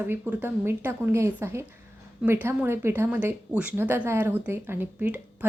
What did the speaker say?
चवीपुरतं मीठ टाकून घ्यायचं आहे. मिठामुळे पिठामध्ये उष्णता तयार होते आणि पीठ.